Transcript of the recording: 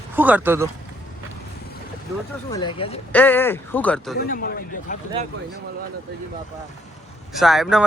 શું કરતો હતો? એ શું કરતો હતો? સાહેબને.